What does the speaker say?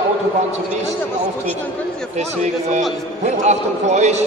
Autobahn zum nächsten Auftritt. Deswegen Hochachtung für euch.